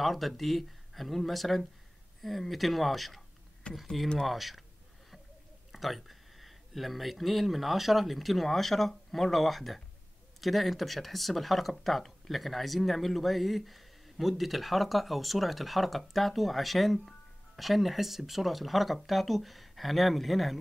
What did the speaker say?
العرض قد إيه؟ هنقول مثلا 210، 210. طيب لما يتنقل من 10 ل 210 مرة واحدة كده انت مش هتحس بالحركة بتاعته، لكن عايزين نعمل له بقى إيه؟ مدة الحركة أو سرعة الحركة بتاعته. عشان نحس بسرعة الحركة بتاعته هنعمل هنا.